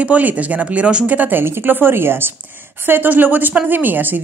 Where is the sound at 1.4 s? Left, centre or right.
Right.